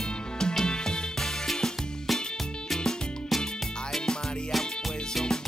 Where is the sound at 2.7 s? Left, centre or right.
Centre.